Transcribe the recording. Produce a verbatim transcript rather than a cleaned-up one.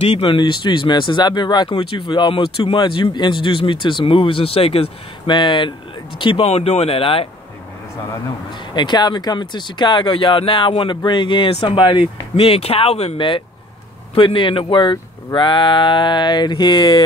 Deep in these streets, man. Since I've been rocking with you for almost two months, you introduced me to some movers and shakers, man. Keep on doing that, all right? Hey, man, that's all I know, man. And Calvin coming to Chicago, y'all. Now I want to bring in somebody me and Calvin met, putting in the work right here.